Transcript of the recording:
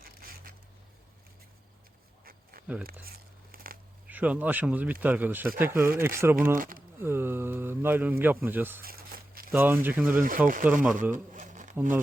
Evet. Şu an aşımız bitti arkadaşlar. Tekrar ekstra buna naylon yapmayacağız. Daha öncekinde benim tavuklarım vardı. Onları